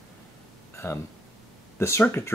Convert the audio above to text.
The circuitry